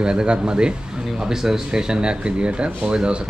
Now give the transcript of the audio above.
වැදගත්ම දේ. අපි සර්විස් ස්ටේෂන් එකක් විදියට පොය දවසක.